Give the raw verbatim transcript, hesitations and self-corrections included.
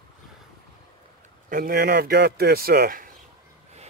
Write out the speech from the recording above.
And then I've got this uh,